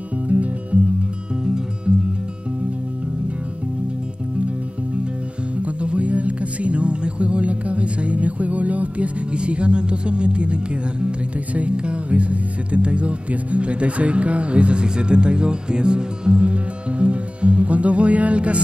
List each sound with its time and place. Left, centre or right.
0.3 s music: right
5.6 s music: right
9.3 s music: right
11.5 s speech: right